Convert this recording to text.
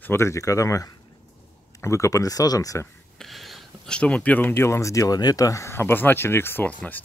Смотрите, когда мы выкопали саженцы, что мы первым делом сделали? Это обозначили их сортность.